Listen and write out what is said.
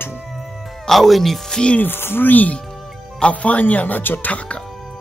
Awe ni feel free, afanye anachotaka.